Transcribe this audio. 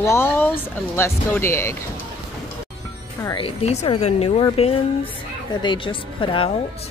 Walls, let's go dig. All right, these are the newer bins that they just put out.